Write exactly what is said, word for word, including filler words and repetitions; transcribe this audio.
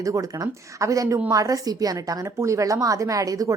ചെയ്ത് കൊടുക്കണം. അപ്പോൾ ഇതെന്റെ ഉമ്മാടെ റെസിപ്പിയാണ് കേട്ടോ. അങ്ങനെ പുളിവെള്ളം ആദ്യം ആഡ് ചെയ്ത്.